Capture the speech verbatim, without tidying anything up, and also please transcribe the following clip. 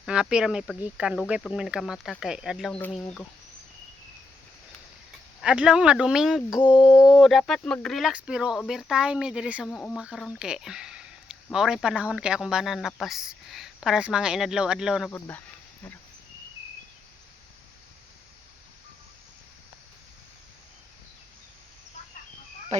Nga pira may pagikan, dugay pud mi nakamata kay adlaw Domingo. Adlaw nga Domingo, dapat mag-relax pero overtime mi diri sa mong uma karon kay maoray panahon kay akong bana napas para sa mga inadlaw-adlaw na pud ba.